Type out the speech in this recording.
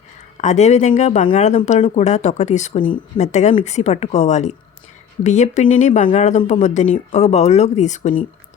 అదేవిధంగా బంగాళదుంపలను కూడా తొక్క తీసుకుని మెత్తగా మిక్సీ పట్టుకోవాలి. బియ్యపిండిని బంగాళదుంప ముద్దని ఒక బౌల్లోకి తీసుకుని.